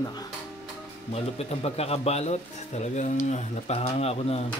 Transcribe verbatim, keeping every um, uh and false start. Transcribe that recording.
Malupit ang pagkakabalot. Talagang napahanga ako ng